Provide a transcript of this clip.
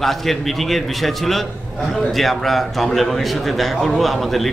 আজকের মিটিংয়ের বিষয় ছিল যে আমরা টম লেবংয়ের সাথে দেখা করব, আমাদের।